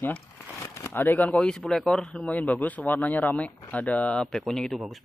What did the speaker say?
Ya. Ada ikan koi 10 ekor, lumayan bagus, warnanya rame, ada bekonya itu bagus.